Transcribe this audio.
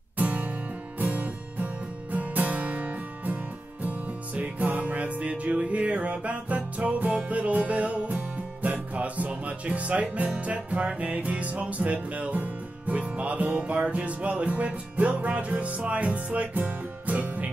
Say, comrades, did you hear about that towboat Little Bill that caused so much excitement at Carnegie's homestead mill? With model barges well equipped, Bill Rogers, sly and slick, took